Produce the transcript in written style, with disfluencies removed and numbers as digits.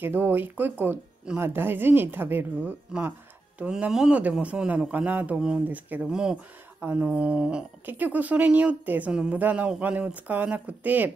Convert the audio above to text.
けど、一個一個、大事に食べる、どんなものでもそうなのかなと思うんですけども、結局それによってその無駄なお金を使わなくて。